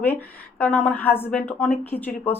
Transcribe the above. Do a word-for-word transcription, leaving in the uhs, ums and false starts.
কারণ আমার হাজব্যান্ড অনেক খিচুড়ি পছন্দ।